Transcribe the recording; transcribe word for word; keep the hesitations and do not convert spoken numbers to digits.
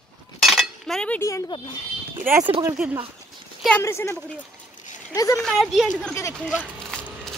मैंने भी D and करना है, ऐसे पकड़ के ना, कैमरे से ना पकड़ियो। वैसे मैं डी एंड करके देखूंगा।